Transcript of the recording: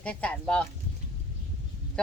แค่สั่นบ่